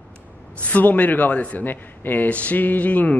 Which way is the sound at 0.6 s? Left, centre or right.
Left.